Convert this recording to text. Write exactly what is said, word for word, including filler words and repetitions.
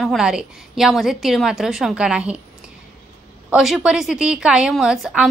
होणार आहे, यामध्ये तीळ मात्र शंका नाही. अशी परिस्थिती कायमच.